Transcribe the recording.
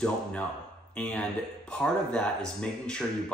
Don't know. And part of that is making sure you